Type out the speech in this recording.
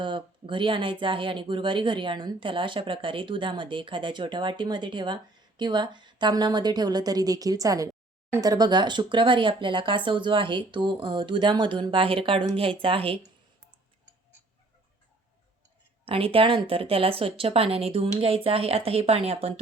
घरी आणायचं आहे आणि गुरुवारी घरी आणून त्याला अशा प्रकारे दुधामध्ये एखाद्या छोट्या वाटीमध्ये ठेवा किंवा तामणामध्ये ठेवलं तरी देखील चालेल. नंतर बघा, शुक्रवारी आपल्याला कासव जो आहे तो दुधामधून बाहेर काढून घ्यायचा आहे आणि त्यानंतर त्याला स्वच्छ पाण्याने धुवून घ्यायचं आहे. आता हे पाणी आपण